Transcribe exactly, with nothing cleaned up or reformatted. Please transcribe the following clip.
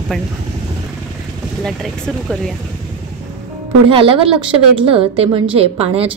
आपण आपला ट्रेक सुरू करूया. पुढे आल्यावर लक्ष वेधलं ते म्हणजे पाण्याच्या.